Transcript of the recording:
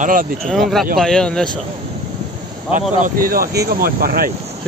Ahora lo has dicho. Es un raspallón de eso. Más conocido aquí como Esparray.